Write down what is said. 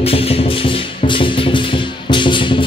(no speech)